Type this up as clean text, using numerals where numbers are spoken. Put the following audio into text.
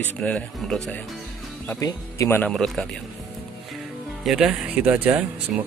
Sebenarnya menurut saya. Tapi gimana menurut kalian? Ya udah gitu aja. Semoga.